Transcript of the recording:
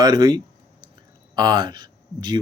হই আর জীবন।